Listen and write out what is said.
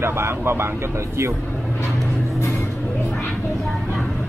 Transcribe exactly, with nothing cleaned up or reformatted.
Đã bán và bán cho tới chiều.